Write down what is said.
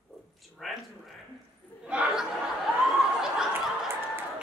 Duran Duran?